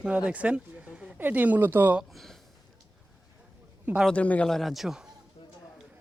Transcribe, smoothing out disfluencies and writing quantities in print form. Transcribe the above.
আপনারা দেখছেন, এটি মূলত ভারতের মেঘালয় রাজ্য।